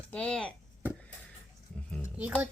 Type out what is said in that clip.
네. 이거.